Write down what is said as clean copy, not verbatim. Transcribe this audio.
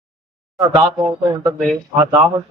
దాహం అవుతూ ఉంటుంది. ఆ దాహం.